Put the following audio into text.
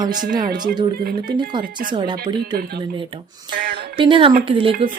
ആവശ്യത്തിന് ആഡ് ചെയ്ത് കൊടുക്കുന്നുണ്ട്. പിന്നെ കുറച്ച് സോഡാപ്പൊടി ഇട്ട് കൊടുക്കുന്നുണ്ട് കേട്ടോ. പിന്നെ നമുക്കിതിലേക്ക്